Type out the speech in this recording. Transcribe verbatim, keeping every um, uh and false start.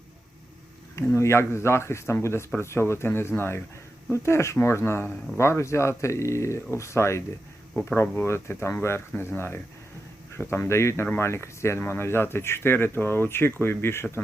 Ну, як захист там буде спрацьовувати, не знаю. Ну, теж можна вар взяти і офсайди попробувати там верх, не знаю. Що там дають нормальний коефіцієнт, можна взяти чотири, то очікую, більше то.